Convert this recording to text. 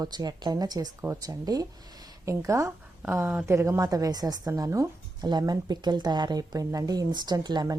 ఎట్లయినా చేసుకోవచ్చండి. ఇంకా తిరగమాత వేసేస్తున్నాను. Lemon pickle తయారైపోయిందండి. Instant lemon.